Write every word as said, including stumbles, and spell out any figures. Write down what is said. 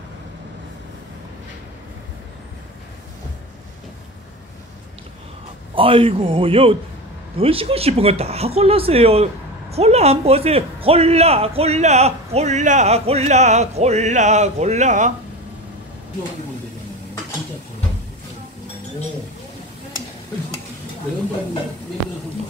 아이고, 요 드시고 싶은 거 다 골랐어요. 골라 한번 보세요. 골라, 골라, 골라, 골라, 골라, 골라. 기억이면 되잖아요. 진짜처럼. 오. 매연바지 예를 들어서.